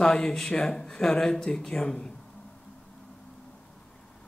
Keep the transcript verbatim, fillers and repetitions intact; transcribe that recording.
Staje się heretykiem.